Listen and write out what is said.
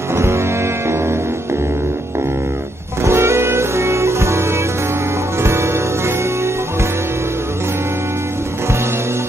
(no speech)